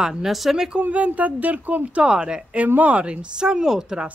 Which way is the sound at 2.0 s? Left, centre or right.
Centre.